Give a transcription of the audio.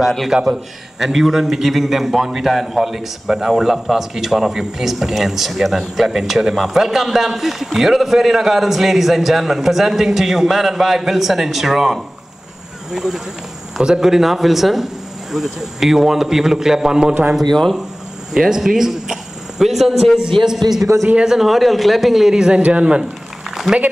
Bridal couple, and we wouldn't be giving them Bournvita and Horlicks, but I would love to ask each one of you, please put your hands together and clap and cheer them up. Welcome them. Here are the Ferina Gardens, ladies and gentlemen, presenting to you man and wife Wilson and Sharon. Was that good enough, Wilson? Do you want the people to clap one more time for you all? Yes, please. Wilson says yes, please, because he hasn't heard you all clapping, ladies and gentlemen. Make it.